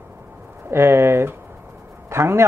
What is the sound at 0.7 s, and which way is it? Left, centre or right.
A man's voice, right.